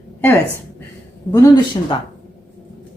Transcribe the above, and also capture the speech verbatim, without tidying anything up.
Evet. Bunun dışında.